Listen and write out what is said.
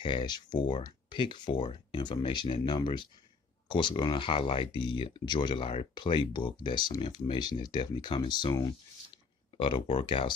Cash 4 Pick 4 information and numbers. Of course, we're going to highlight the Georgia Lottery playbook. That's some information that's definitely coming soon. Other workouts.